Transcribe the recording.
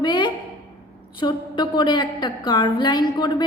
ছোট্ট করে একটা কার্ভ লাইন করবে।